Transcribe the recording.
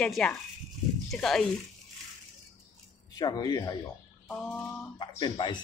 家，这个而已。下个月还有。哦。变白色。